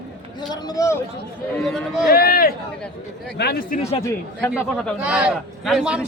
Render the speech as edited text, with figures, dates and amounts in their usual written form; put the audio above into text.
2000 নেবো, 2000 নেবো। মানুষ জিনিস আছে, ঠান্ডা কথা। মানুষ।